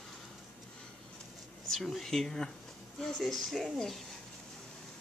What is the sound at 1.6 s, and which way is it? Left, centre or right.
Speech, centre.